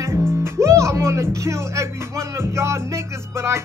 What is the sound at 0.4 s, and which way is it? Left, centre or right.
Speech, right.